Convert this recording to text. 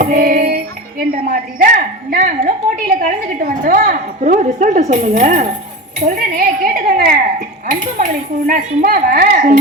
என்ற மாதிரி தான் நாங்களும் போட்டியில கலந்துகிட்டு வந்தோம். அப்புறம் ரிசல்ட்டை சொல்லுங்க. சொல்றேனே, கேட்டுக்கோங்க. அன்பு மகளிர் குழுனா சும்மாவா?